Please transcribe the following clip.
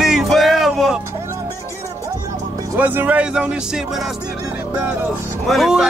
Forever. Wasn't raised on this shit, but I still did it better. Money.